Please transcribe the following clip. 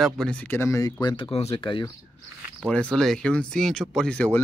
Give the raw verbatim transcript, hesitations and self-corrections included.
Pues ni siquiera me di cuenta cuando se cayó. Por eso le dejé un cincho por si se vuelve.